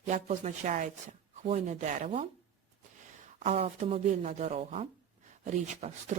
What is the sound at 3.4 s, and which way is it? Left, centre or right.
Speech, right.